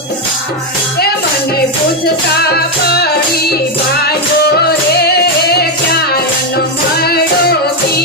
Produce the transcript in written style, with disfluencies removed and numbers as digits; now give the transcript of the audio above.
એ મને પૂછતા પડી ભાગ્યો રે, ક્યાંય ન મળ્યો.